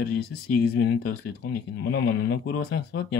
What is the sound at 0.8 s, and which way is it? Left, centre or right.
Speech, left.